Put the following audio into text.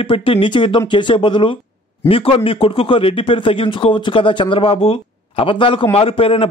పెట్టి నీచ యుద్ధం చేసే బదులు మీకో మీ కొడుకుకో రెడ్డి పేరు తగిలించుకోవచ్చు కదా చంద్రబాబు. అబద్ధాలకు మారుపేరైన.